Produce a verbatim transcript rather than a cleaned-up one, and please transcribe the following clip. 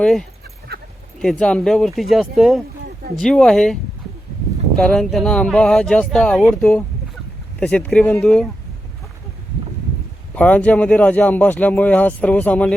त्यांचा आंब्यावरती जास्त जीव आहे, कारण त्यांना आंबा हा जास्त आवडतो. तर शेतकरी बंधू, फळांच्यामध्ये राजा आंबा असल्यामुळे हा सर्वसामान्य.